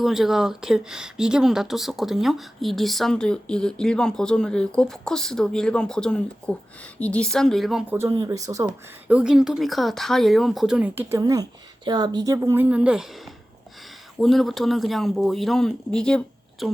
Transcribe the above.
이건 제가 미개봉 놔뒀었거든요. 이 닛산도 이게 일반 버전으로 있고 포커스도 일반 버전으로 있고 이 닛산도 일반 버전으로 있어서 여기는 토미카 다 일반 버전이 있기 때문에 제가 미개봉을 했는데 오늘부터는 그냥 뭐 이런 좀.